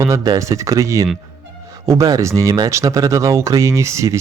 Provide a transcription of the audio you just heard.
Понад 10 країн. У березні Німеччина передала Україні всі.